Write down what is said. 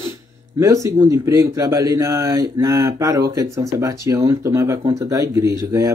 Meu segundo emprego, trabalhei na paróquia de São Sebastião, onde tomava conta da igreja. Ganhava